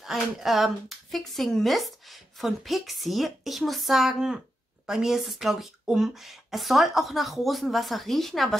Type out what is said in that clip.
Ein Fixing Mist von Pixi. Ich muss sagen, bei mir ist es, glaube ich, um. Es soll auch nach Rosenwasser riechen, aber